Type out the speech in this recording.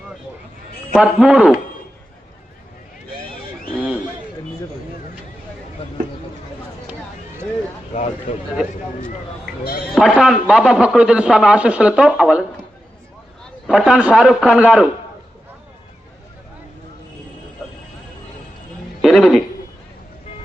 13. పఠాన్ బాబా ఫక్రుద్దీన్ స్వామి ఆశీస్సులతో పఠాన్ షారూక్ ఖాన్ గారు 8.